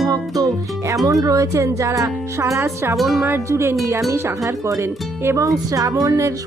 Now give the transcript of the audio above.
ভক্ত এমন রয়েছেন যারা সারা শ্রাবণ মাস জুড়ে নিরামিষ আহার করেন এবং শ্রাবণের।